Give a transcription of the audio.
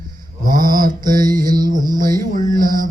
வார்த்தையில் உண்மை உள்ள.